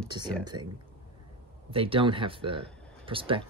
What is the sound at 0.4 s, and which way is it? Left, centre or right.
Speech, centre.